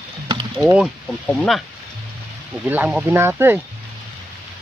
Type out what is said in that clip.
អូយធំធំណាស់ វាឡើងមកពីណាទេ?